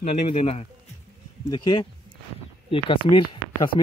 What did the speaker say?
नली में देना है। देखिए ये कश्मीर।